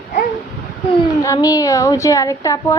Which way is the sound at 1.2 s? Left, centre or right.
Centre.